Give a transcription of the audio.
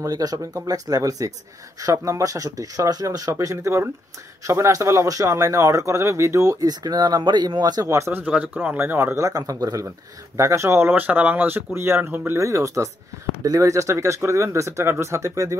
Mallika shopping complex, level 6, shop number 67। সরাসরি আমাদের শপে এসে নিতে পারবেন। শপে না আসতে পারলে অবশ্যই অনলাইনে অর্ডার করা যাবে। ভিডিও স্ক্রিনে নাম্বারে ইমো আছে, হোয়াটসঅ্যাপ আছে, যোগাযোগ করে অনলাইনে অর্ডারগুলো কনফার্ম করে ফেলবেন। ঢাকা সহ অল ওভার সারা বাংলাদেশে courier and home delivery ব্যবস্থা আছে। ডেলিভারি চার্জটা বিকাশ করে দিবেন, ড্রেসের টাকা ড্রেস হাতে পেয়ে দিবেন।